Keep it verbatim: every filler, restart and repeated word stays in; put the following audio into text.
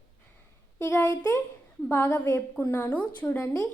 ఇక అయితే బాగా వేపుకున్నాను చూడండి.